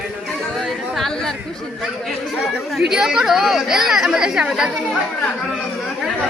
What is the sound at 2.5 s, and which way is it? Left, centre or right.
Speech, centre.